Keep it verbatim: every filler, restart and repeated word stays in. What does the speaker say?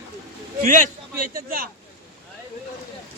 सुयश, तू याच्यात जा.